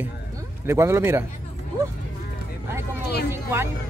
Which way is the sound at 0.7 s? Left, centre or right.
Centre.